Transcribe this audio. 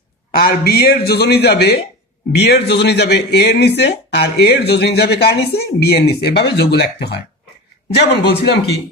আর B এর যোজনী যাবে, বি এর যোজনী যাবে এ এর নিচে, আর এর যোজনী যাবে কার নিচে? বি এর নিচে। এভাবে যোগ লিখতে হয়। যেমন বলছিলাম কি,